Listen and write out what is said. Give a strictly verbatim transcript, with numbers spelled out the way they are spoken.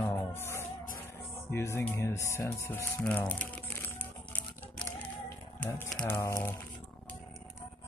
Using his sense of smell. That's how.